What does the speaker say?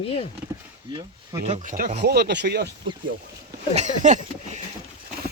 Є. Є? Ой, так холодно, що я аж спотів.